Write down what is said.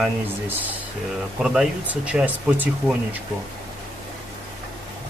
Они здесь продаются, часть потихонечку.